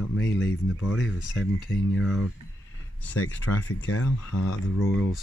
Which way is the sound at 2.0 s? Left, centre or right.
Centre.